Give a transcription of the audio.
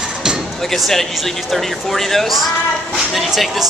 Like I said, I usually do 30 or 40 of those. Then you take this